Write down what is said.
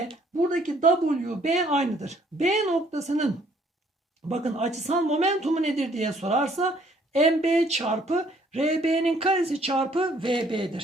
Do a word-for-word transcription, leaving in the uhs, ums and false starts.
Buradaki W B aynıdır. B noktasının bakın açısal momentumu nedir diye sorarsa M B çarpı R B'nin karesi çarpı V B'dir.